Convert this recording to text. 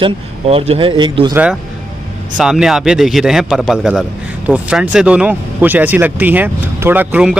और जो है एक दूसरा सामने आप ये देख ही रहे हैं पर्पल कलर। तो फ्रंट से दोनों कुछ ऐसी लगती हैं, थोड़ा क्रोम का।